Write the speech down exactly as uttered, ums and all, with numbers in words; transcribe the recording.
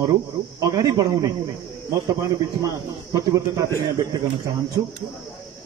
अगाडि बढाउने म तपाईँहरू बीचमा प्रतिबद्धता पनि यहाँ व्यक्त गर्न चाहन्छु।